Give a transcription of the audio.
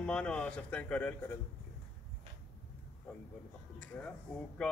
معنا شفتين كاريل كاريل.